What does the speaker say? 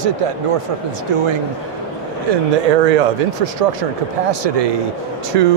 Is it that Northrop is doing in the area of infrastructure and capacity to